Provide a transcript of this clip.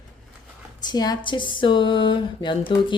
치약, 칫솔, 면도기.